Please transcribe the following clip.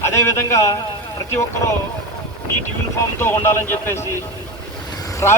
అదేవిధంగా ప్రతి ఒక్కరూ నీట్ యూనిఫామ్తో ఉండాలని చెప్పేసి.